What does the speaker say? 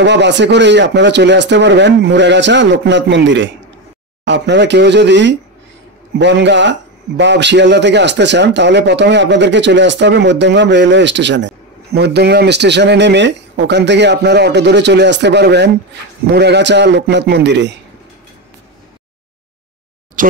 বা বাসে করেই আপনারা চলে আসতে পারবেন মুড়াগাছা লোকনাথ মন্দিরে। আপনারা কেউ যদি বনগাঁ বা শিয়ালদা থেকে আসতে চান তাহলে প্রথমে আপনাদেরকে চলে আসতে হবে মধ্যমগ্রাম রেলওয়ে স্টেশনে। মধ্যমগ্রাম স্টেশনে নেমে ওখান থেকে আপনারা অটো ধরে চলে আসতে পারবেন মুড়াগাছা লোকনাথ মন্দিরে।